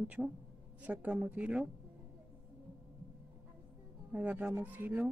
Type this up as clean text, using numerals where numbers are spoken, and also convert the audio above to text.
Sacamos hilo, agarramos hilo.